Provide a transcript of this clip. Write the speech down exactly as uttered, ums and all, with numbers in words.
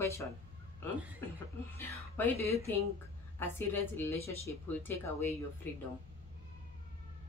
Question. Hmm? Why do you think a serious relationship will take away your freedom?